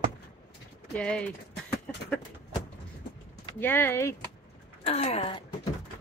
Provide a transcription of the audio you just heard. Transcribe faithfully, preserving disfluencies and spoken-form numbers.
Yay. Yay. All right.